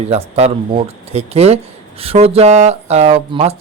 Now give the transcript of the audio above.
রাস্তার মোড় থেকে সোজা মাছ।